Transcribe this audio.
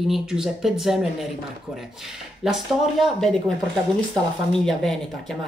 Giuseppe Zeno e Neri Marcorè. La storia vede come protagonista la famiglia veneta chiamata